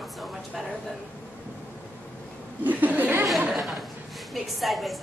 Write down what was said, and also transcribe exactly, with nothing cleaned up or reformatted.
So much better than make sideways.